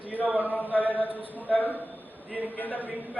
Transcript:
01 ఉందా లేదా చూసుకుంటారు. దీని కింద పింక్.